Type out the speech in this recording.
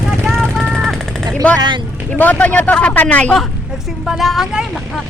Iboto nyo to sa Tanay. Oh, nagsimba lang ay mga.